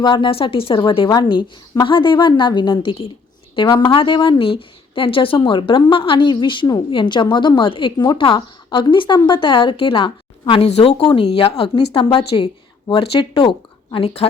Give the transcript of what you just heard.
निवारण्यासाठी सर्व देवांनी महादेवांना विनंती केली. तेव्हा महादेवांनी त्यांच्यासमोर ब्रह्मा आणि विष्णू यांच्या मधोमध एक मोठा अग्निस्तंभ तयार केला आणि जो कोणी या अग्निस्तंभाचे वरचे टोक आणि